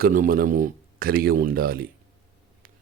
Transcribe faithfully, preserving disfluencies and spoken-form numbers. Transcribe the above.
మనము కలిగి ఉండాలి.